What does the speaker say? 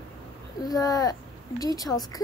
The details could